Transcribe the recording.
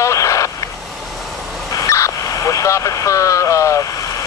We're stopping for.